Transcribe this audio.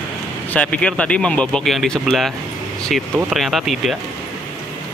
Saya pikir tadi membobok yang di sebelah situ, ternyata tidak.